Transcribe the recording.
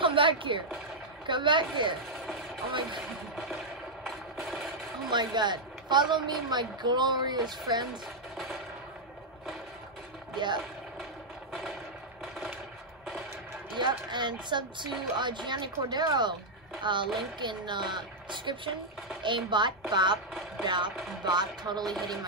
Come back here. Come back here. Oh my god. Oh my god. Follow me, my glorious friends. Yeah. Yep, and sub to Gianni Cordero. Link in description. Aimbot, bop, bop, bop. Totally hitting my